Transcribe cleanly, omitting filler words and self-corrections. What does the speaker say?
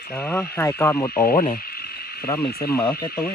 Đó, hai con một ổ này. Sau đó mình sẽ mở cái túi.